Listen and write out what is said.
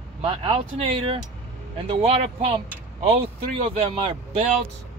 My alternator and the water pump, all three of them are belt.